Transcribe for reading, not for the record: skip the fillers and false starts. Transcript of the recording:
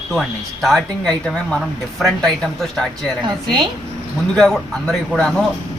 అండి, స్టార్టింగ్ ఐటమే మనం different item తో స్టార్ట్ చేయాలనేసి ముందుగా కూడా అందరికీ కూడాను.